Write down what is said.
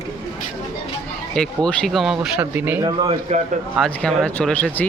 এই কৌশিকী অমাবস্যার দিনে আজকে আমরা চলে এসেছি।